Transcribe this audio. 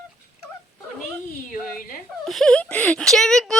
O ne yiyor öyle? Kemik.